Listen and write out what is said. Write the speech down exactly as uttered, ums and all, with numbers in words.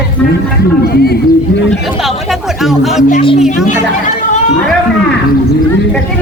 ตอบว่าถ้าคุณเอาเอาแท็กซี่เอา เริ่มค่ะ.